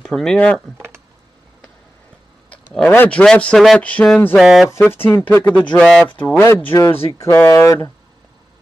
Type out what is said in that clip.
Premier. All right, draft selections. 15 pick of the draft, red jersey card.